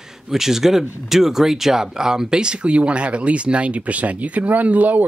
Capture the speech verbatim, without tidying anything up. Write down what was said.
which is gonna do a great job. Um, basically, you wanna have at least ninety percent. You can run lower.